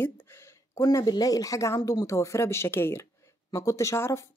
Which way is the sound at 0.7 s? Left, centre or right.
Left.